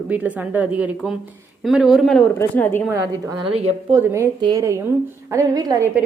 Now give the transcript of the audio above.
வீட்டில் சண்டை அதிகரிக்கும். இந்த மாதிரி ஒரு மேலே ஒரு பிரச்சனை அதிகமாக ஆடிட்டும். அதனால் எப்போதுமே தேரையும் அதே மாதிரி வீட்டில் நிறைய பேர்.